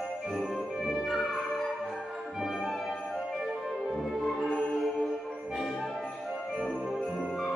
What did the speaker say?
(no speech)